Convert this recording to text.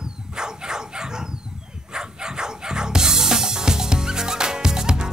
(no speech)